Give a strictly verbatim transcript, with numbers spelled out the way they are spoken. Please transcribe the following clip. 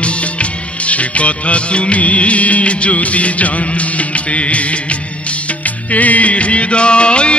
সে কথা তুমি যদি জানতে, এই হৃদয়।